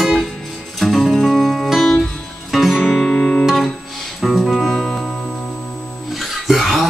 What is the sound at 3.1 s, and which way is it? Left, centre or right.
Music, centre.